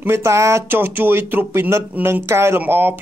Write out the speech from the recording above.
មេត្តាចុះជួយត្រួតពិនិត្យនិងកែលម្អ។